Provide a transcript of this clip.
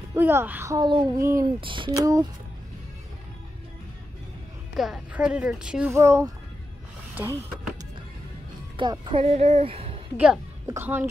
We got Halloween 2. Got Predator 2, bro. Dang. Got Predator. Got The Conjuring.